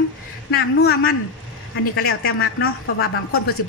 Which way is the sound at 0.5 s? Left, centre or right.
Left.